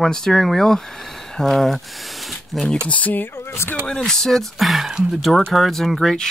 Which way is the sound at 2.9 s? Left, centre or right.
Left.